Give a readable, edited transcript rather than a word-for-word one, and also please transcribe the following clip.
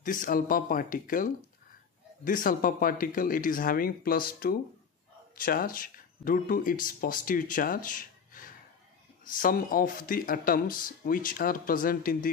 This alpha particle, it is having +2 charge. Due to its positive charge, some of the atoms which are present in the